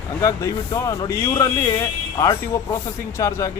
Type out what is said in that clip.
ಹಂಗಾಗಿ ದಯವಿಟ್ಟು ನೋಡಿ, ಇವರಲ್ಲಿ RTO processing charge ಆಗಲಿ.